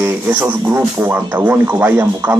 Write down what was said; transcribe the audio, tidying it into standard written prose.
Esos grupos antagónicos vayan buscando.